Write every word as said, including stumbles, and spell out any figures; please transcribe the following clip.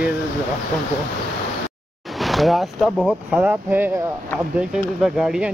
दरख्तों को। रास्ता बहुत ख़राब है, आप देख सकते हैं गाड़ियाँ।